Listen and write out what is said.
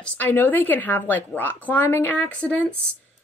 I know they can have like rock climbing accidents.